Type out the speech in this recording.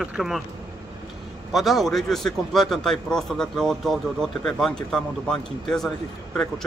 Pa da, uređuje se kompletan taj prostor, dakle od ovde, od OTP banke tamo do banke Intesa, nekih preko